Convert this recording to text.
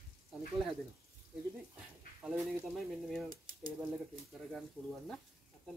තනිකොළ හැදෙනවා. ඒකෙදි පළවෙනි එක තමයි මෙන්න මෙහෙම ටේබල් එක ට්‍රිම් කරගන්න පුළුවන් නම්, නැත්නම්.